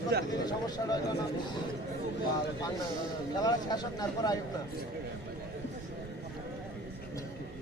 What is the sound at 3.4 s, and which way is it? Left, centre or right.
Speech, centre.